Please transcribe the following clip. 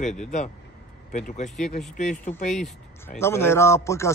Crede, da. Pentru că știe că și tu ești upeist. Da, mă, dar era pe.